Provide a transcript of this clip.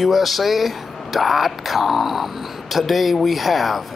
USA.com. Today we have